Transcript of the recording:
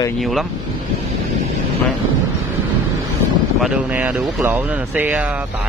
Nhiều lắm. Mà đường này là đường quốc lộ nên là xe tải.